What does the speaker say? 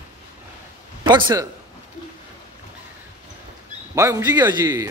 박스. 많이 움직여야지.